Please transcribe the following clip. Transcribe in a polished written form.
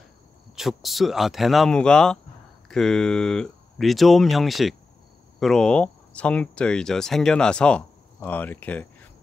대나무가 그 리존 형식으로 생겨나서 이렇게.